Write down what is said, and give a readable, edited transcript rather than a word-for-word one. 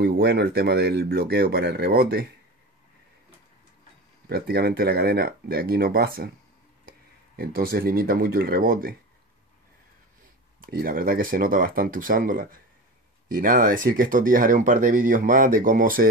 Muy bueno el tema del bloqueo para el rebote. Prácticamente la cadena de aquí no pasa. Entonces limita mucho el rebote. Y la verdad que se nota bastante usándola. Y nada, decir que estos días haré un par de vídeos más de cómo se